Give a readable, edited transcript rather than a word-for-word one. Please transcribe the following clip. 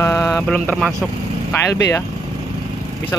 Belum termasuk KLB ya. Bisa.